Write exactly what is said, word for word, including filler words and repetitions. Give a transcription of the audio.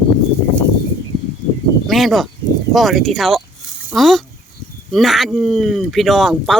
แม่นบ่พ่อเลยที่เท้าอ๋อ นั่นพี่น้องเปา